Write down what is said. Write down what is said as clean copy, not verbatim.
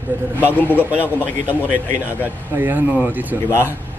Bagong buga pa lang, kung makikita mo, red eye na agad. Ayan, mga Otits. Di ba?